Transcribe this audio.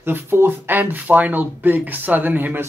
The fourth and final big Southern Hemisphere.